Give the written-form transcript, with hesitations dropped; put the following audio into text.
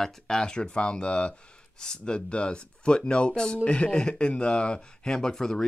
Astrid found the footnotes in the handbook for the